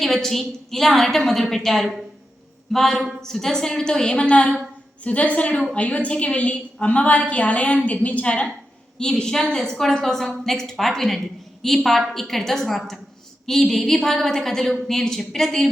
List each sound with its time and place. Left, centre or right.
0.0 s a woman's voice: centre